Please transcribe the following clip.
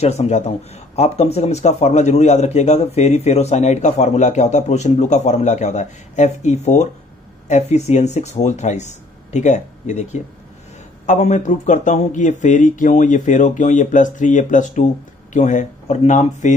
समझाता हूं। आप कम से कम इसका फार्मूला जरूर याद रखिएगा कि फेरी फेरोसाइनाइड का फार्मूला क्या होता है, प्रूशियन ब्लू का फार्मूला क्या होता है, Fe4 FeCN6 whole thrice, ठीक है। ये देखिए, अब मैं प्रूव करता हूं कि ये फेरी क्यों, ये फेरो क्यों, ये +3, ये +2 क्यों है, और नाम फेरी।